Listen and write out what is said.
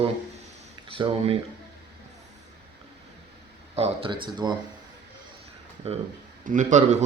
Xiaomi A32. Не перший год.